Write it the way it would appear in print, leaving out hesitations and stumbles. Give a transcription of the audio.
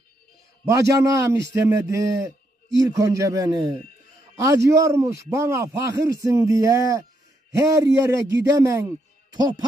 Bacanağım istemedi ilk önce beni. Acıyormuş bana fakırsın diye, her yere gidemen topa.